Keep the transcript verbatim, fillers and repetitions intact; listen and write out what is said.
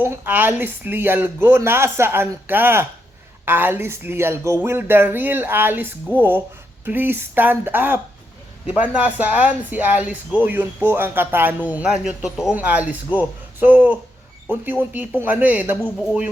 Alice Leal Guo, nasaan ka? Alice Leal Guo, will the real Alice Guo please stand up? 'Di ba, nasaan si Alice Guo? Yun po ang katanungan, yung totoong Alice Guo. So, unti-unti pong ano eh, nabubuo yung